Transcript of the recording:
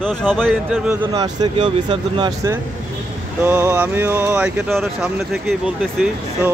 তো সবাই ইন্টারভিউর জন্য আসছে, কেউ ভিসার জন্য আসছে। তো আমিও আইকে টাওয়ারের সামনে থেকেই বলতেছি। তো।